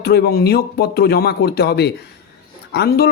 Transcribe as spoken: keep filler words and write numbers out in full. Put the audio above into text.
এবং নিয়োগপত্র জমা করতে হবে। আন্দোলন।